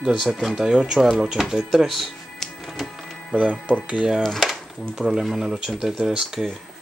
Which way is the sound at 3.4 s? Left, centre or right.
Right.